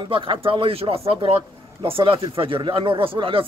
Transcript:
قلبك حتى الله يشرح صدرك لصلاة الفجر، لأنه الرسول عليه.